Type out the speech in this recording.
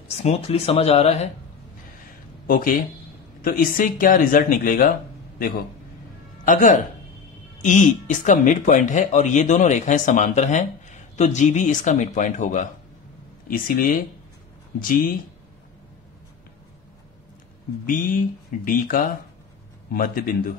Smoothly समझ आ रहा है? ओके, तो इससे क्या रिजल्ट निकलेगा? देखो, अगर E इसका मिड पॉइंट है और ये दोनों रेखाएं समांतर हैं तो G भी इसका मिड पॉइंट होगा, इसीलिए G B D का मध्य बिंदु।